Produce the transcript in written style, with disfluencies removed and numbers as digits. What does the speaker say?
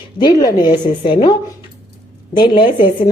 దీనిలోనే వేసేసాను. దీనిలో వేసేసి.